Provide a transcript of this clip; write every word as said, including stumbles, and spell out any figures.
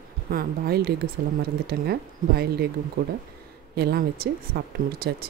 Boiled egg சொல்ல மறந்துட்டேங்க. Boiled எக்கும் கூட எல்லாம் வச்சு சாப்பிட்டு முடிச்சாச்சு.